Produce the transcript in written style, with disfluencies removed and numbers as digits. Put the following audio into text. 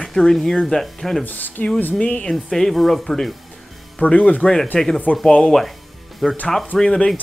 Factor in here that kind of skews me in favor of Purdue. Purdue is great at taking the football away. They're top 3 in the Big